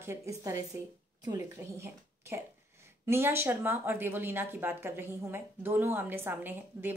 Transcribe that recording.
आखिर इस तरह से क्यों लिख रही हैं। खैर, निया शर्मा और देवोलीना की बात कर रही हूं मैं, दोनों आमने सामने हैं।